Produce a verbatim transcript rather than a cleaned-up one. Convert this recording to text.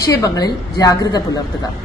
നിക്ഷേപങ്ങളിൽ ജാഗ്രത പുലർത്തുക.